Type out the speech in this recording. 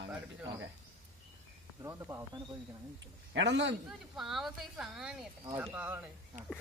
Okay. Bro എന്താ പാവത്താനെ പോലെ ഇരിക്കണം, അങ്ങനെ ഇരിക്കല്ലേ? എടാ ഒന്ന് ഇതൊരു പാവ സൈസ് ആണ്. ഓക്കെ. പാവാണ്.